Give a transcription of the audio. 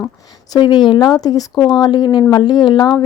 so ఇవి ఎలా తీసుకోవాలి, నేను మళ్ళీ ఎలా